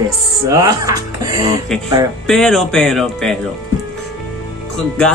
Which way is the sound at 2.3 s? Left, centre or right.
Centre.